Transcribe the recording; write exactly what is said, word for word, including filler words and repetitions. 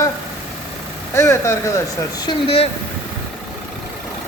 Evet arkadaşlar, şimdi.